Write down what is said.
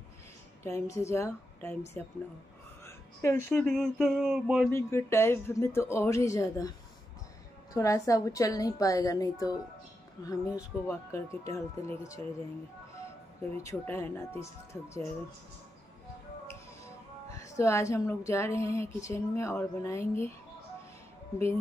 Time से जाओ, time से अपना आओ, ऐसे नहीं होता है। मॉर्निंग के टाइम में तो और ही ज़्यादा थोड़ा सा वो चल नहीं पाएगा, नहीं तो हम ही उसको वॉक करके टहलते लेके चले जाएंगे। कभी छोटा है ना तो इसलिए थक जाएगा। तो आज हम लोग जा रहे हैं किचन में और बनाएंगे बीन्स।